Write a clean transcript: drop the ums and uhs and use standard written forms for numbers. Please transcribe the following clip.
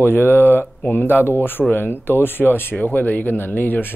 我觉得我们大多数人都需要学会的一个能力就是。